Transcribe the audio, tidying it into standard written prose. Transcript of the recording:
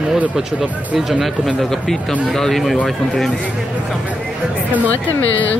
Ovde pa ću da priđem nekome da ga pitam da li imaju iPhone 13. Sramota me.